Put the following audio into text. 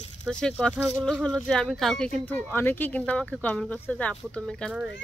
তো সেই কথাগুলো হলো যে আমি কালকে কিন্তু অনেকেই কিন্তু আমাকে কমেন্ট করছে যে আপু তুমি কেন রেডি।